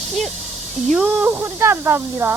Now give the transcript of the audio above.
유 혼자 한답니다.